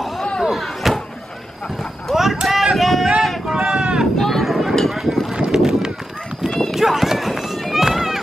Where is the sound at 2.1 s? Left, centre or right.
Centre.